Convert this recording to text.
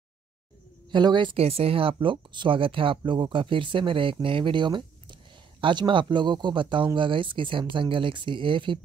Hello guys, कैसे हैं आप लोग। स्वागत है आप लोगों का फिर से मेरे एक नए वीडियो में। आज मैं आप लोगों को बताऊंगा गाइस कि सैमसंग गैलेक्सी A50।